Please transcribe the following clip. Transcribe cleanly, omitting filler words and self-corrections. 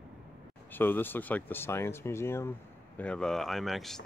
So this looks like the Science Museum. They have a IMAX.